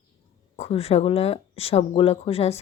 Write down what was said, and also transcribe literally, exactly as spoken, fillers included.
খোসাগুলা সবগুলা খোসা।